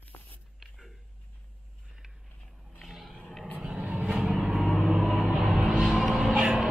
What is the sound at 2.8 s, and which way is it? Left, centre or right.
Vehicle, centre.